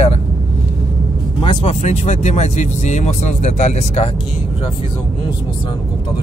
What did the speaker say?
Mais pra frente vai ter mais vídeos aí mostrando os detalhes desse carro aqui. Eu já fiz alguns mostrando o computador.